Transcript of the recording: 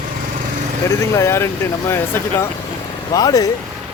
தெரியுதுங்களா யாருன்ட்டு? நம்ம எசக்கி தான். வாடு.